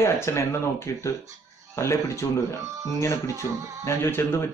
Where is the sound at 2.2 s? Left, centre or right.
Left.